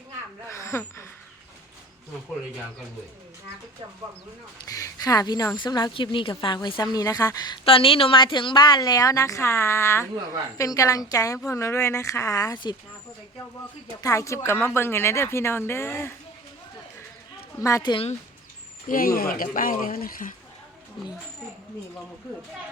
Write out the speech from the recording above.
มันคนละอย่างกันเว้ย ค่ะพี่น้องสำหรับคลิปนี้ก็ฝากไว้ซ้ำนี้นะคะ ตอนนี้หนูมาถึงบ้านแล้วนะคะ เมื่อบ้าน เป็นกำลังใจให้พวกหนูด้วยนะคะสิ ถ่ายคลิปกับมาเบิ่งให้นะเด้อพี่น้องเด้อมาถึงเอื้อยใหญ่กับบ้านแล้วนะคะ นี่ มีบ่เมื่อคืน